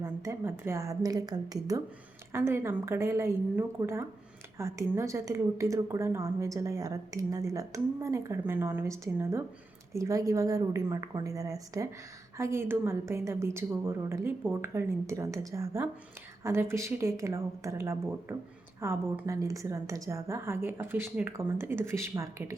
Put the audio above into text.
ಅಂತೆ ಮದುವೆ ಆದಮೇಲೆ ಕಲ್ತಿದ್ದು. ಅಂದರೆ ನಮ್ಮ ಕಡೆ ಎಲ್ಲ ಇನ್ನೂ ಕೂಡ ತಿನ್ನೋ ಜಾತಿಲಿ ಹುಟ್ಟಿದ್ರು ಕೂಡ ನಾನ್ ವೆಜ್ ಎಲ್ಲ ಯಾರೂ ತಿನ್ನೋದಿಲ್ಲ, ತುಂಬಾ ಕಡಿಮೆ ನಾನ್ ವೆಜ್ ತಿನ್ನೋದು. ಇವಾಗ ಇವಾಗ ರೂಢಿ ಮಾಡ್ಕೊಂಡಿದ್ದಾರೆ ಅಷ್ಟೇ. ಹಾಗೆ ಇದು ಮಲ್ಪೆಯಿಂದ ಬೀಚಿಗೆ ಹೋಗೋ ರೋಡಲ್ಲಿ ಬೋಟ್ಗಳು ನಿಂತಿರೋಂಥ ಜಾಗ. ಅಂದರೆ ಫಿಶ್ ಹಿಡಿಯೋಕ್ಕೆಲ್ಲ ಹೋಗ್ತಾರಲ್ಲ ಬೋಟು, ಆ ಬೋಟ್ನ ನಿಲ್ಲಿಸಿರೋಂಥ ಜಾಗ. ಹಾಗೆ ಆ ಫಿಶ್ನ ಹಿಡ್ಕೊಂಬಂದು ಇದು ಫಿಶ್ ಮಾರ್ಕೆಟಿಗೆ.